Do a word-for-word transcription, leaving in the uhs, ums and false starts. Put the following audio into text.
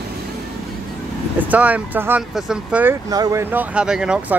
It's time to hunt for some food. No, we're not having an OXO.